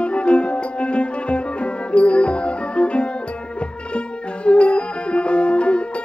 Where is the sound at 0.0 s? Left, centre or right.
Left.